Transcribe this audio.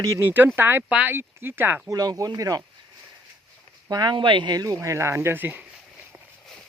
ดีตนี่จนตายปะอีจากผู้ลางคนพี่น้อง วางไว้ให้ลูกให้หลานจังสิ